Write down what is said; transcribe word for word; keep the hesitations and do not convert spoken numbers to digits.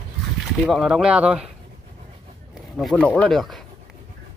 Hy vọng là đóng le thôi, nó có nổ là được.